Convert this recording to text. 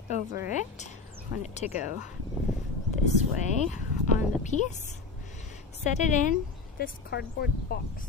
Over it. I want it to go this way on the piece. Set it in this cardboard box.